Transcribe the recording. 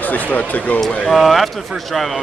Start to go away? After the first drive, I